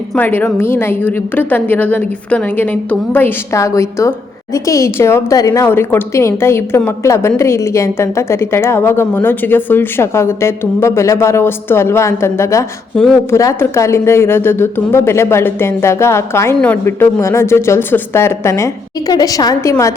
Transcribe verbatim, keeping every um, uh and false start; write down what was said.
ಮಾಡಿರೋ ಮೀನ ಇವರಿಬ್ಬರು ತಂದಿರೋದು ಗಿಫ್ಟು ನನಗೆ ನಂಗೆ ತುಂಬ ಇಷ್ಟ ಆಗೋಯ್ತು. ಅದಕ್ಕೆ ಈ ಜವಾಬ್ದಾರಿನ ಅವ್ರಿಗೆ ಕೊಡ್ತೀನಿ ಅಂತ ಇಬ್ಬರು ಮಕ್ಕಳ ಬನ್ರಿ ಇಲ್ಲಿಗೆ ಅಂತಂತ ಕರೀತಾಳೆ. ಆವಾಗ ಮನೋಜ್ಗೆ ಫುಲ್ ಶಾಕ್ ಆಗುತ್ತೆ. ತುಂಬ ಬೆಲೆ ಬಾರೋ ವಸ್ತು ಅಲ್ವಾ ಅಂತಂದಾಗ, ಹ್ಞೂ, ಪುರಾತನ ಕಾಲಿಂದ ಇರೋದದು ತುಂಬ ಬೆಲೆ ಬಾಳುತ್ತೆ ಅಂದಾಗ ಆ ಕಾಯಿನ್ ನೋಡಿಬಿಟ್ಟು ಮನೋಜ್ ಜೊಲ್ ಸುರಿಸ್ತಾ ಇರ್ತಾನೆ. ಈ ಕಡೆ ಶಾಂತಿ ಮಾತ್ರ.